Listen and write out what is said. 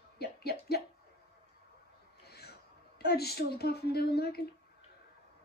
Yep. I just stole the puck from Dylan Larkin.